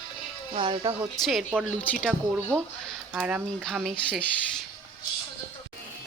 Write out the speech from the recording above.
আর ওটা হচ্ছে, এরপর লুচিটা করব। আর আমি ঘামে শেষ।